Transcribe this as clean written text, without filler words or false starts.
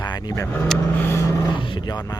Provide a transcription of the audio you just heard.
ายนี่แบบ สุดยอดมาก